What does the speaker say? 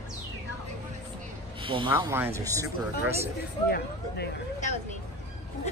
Well, mountain lions are super aggressive. Yeah, they are. That was me.